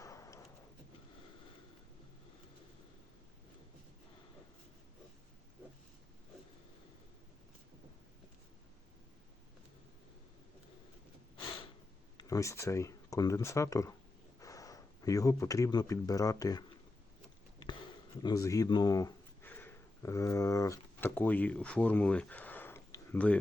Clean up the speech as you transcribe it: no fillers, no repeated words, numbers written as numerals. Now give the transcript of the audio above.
Ось цей конденсатор, його потрібно підбирати згідно такої формули. Ви